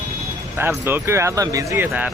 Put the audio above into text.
Sir దోకి వేద్దాం, busy sir.